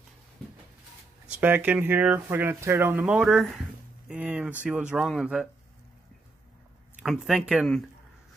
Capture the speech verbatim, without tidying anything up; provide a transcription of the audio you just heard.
It's back in here. We're gonna tear down the motor and see what's wrong with it. I'm thinking